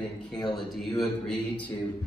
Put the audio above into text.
And Kayla, do you agree to